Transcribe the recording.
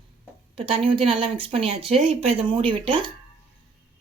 இப்போ தண்ணி ஊற்றி நல்லா மிக்ஸ் பண்ணியாச்சு. இப்போ இதை மூடி விட்டு.